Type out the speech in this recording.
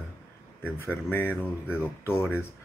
De enfermeros, de doctores.